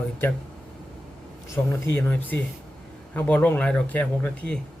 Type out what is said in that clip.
อีกจัก2 นาทีเนาะ FC เฮาบ่ลงหลายดอกแค่6 นาที